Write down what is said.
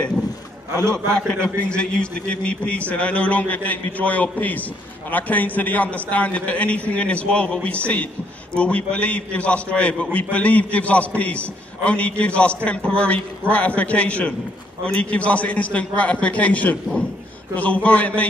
I look back at the things that used to give me peace and they no longer gave me joy or peace. And I came to the understanding that anything in this world that we seek, what we believe gives us joy, but we believe gives us peace, only gives us temporary gratification, only gives us instant gratification. Because although it may